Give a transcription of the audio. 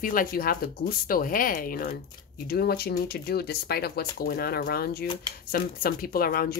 Feel like you have the gusto here, you know, and you're doing what you need to do despite of what's going on around you. Some people around you.